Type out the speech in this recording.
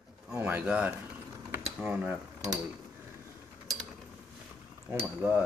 Oh my god. Oh no. Oh wait. Oh my god.